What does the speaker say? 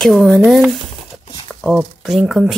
이렇게 보면은 브링큰.